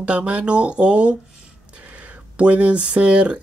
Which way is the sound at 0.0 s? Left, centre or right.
Right.